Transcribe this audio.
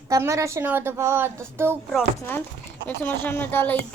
Kamera się naładowała do 100%, więc możemy dalej.